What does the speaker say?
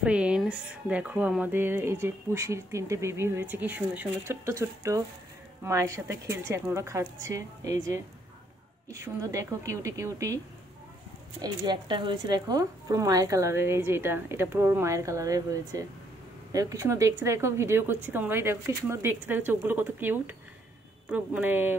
Friends দেখো আমাদের এই যে পুষির তিনটে বেবি হয়েছে, কি সুন্দর সুন্দর ছোট্ট ছোট্ট, মায়ের সাথে খেলছে, এখন ওরা খাচ্ছে। এই যে কি সুন্দর দেখো, কিউটি কিউটি। এই যে একটা হয়েছে দেখো পুরো মায়ের কালারের, এই যে এটা এটা পুরো মায়ের কালারের হয়েছে। দেখো কি সুন্দর দেখছে, দেখো ভিডিও করছি, তোমরাই দেখো কি সুন্দর দেখছে, দেখো চোখগুলো কত কিউট, পুরো মানে।